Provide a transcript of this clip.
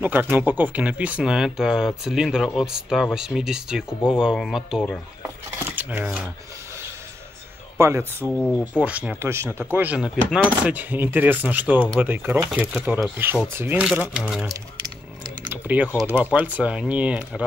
Ну, как на упаковке написано, это цилиндр от 180 кубового мотора. Палец у поршня точно такой же, на 15. Интересно, что в этой коробке, которая пришел цилиндр, приехало два пальца, они